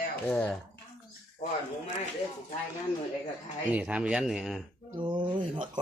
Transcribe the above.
เออ พ่อหนูมาเด้อสุดท้ายงานมื้อใดก็ทาย นี่ถามไปยันนี่ โอ้ยเนาะ